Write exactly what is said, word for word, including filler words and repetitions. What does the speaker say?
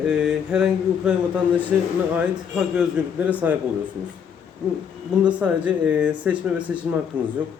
E, herhangi bir Ukrayna vatandaşına ait hak ve özgürlüklere sahip oluyorsunuz. Bu- Bunda sadece e, seçme ve seçilme hakkınız yok.